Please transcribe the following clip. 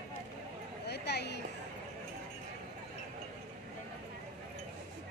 ताई.